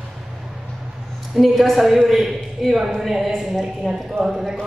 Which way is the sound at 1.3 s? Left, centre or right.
Centre.